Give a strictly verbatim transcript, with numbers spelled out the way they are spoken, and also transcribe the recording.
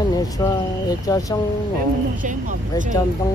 你说一叫生活，一叫东。